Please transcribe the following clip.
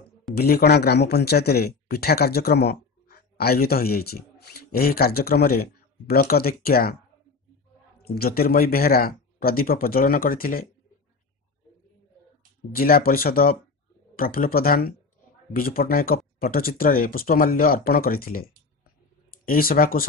ବିଲିକଣା ଗ୍ରାମ ପଞ୍ଚାୟତରେ ପିଠା କାର୍ଯ୍ୟକ୍ରମ ଆୟୋଜିତ ହୋଇଯାଇଛି। ଏହି କାର୍ଯ୍ୟକ୍ରମରେ ବ୍ଲକ ଅଧ୍ୟକ୍ଷା ଜ୍ୟୋତିର୍ମୟୀ ବେହେରା ପ୍ରଦୀପ ପ୍ରଜ୍ୱଳନ କରିଥିଲେ। ଜିଲ୍ଲା ପରିଷଦ ପ୍ରଫୁଲ୍ଲ ପ୍ରଧାନ ବିଜୁ ପଟ୍ଟନାୟକଙ୍କ ଫଟୋଚିତ୍ରରେ ପୁଷ୍ପମାଲ୍ୟ ଅର୍ପଣ କରିଥିଲେ। ଏହି ସଭାକୁ।